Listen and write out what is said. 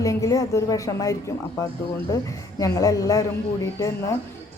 ഇല്ലെങ്കിൽ അതൊരു വിഷമമായിരിക്കും. അപ്പോൾ അതുകൊണ്ട് ഞങ്ങളെല്ലാവരും കൂടിയിട്ട് ഇന്ന്.